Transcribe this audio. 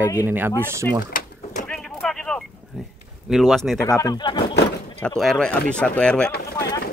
Kayak gini nih habis semua. Ini luas nih TKP nih. Satu RW habis, satu RW.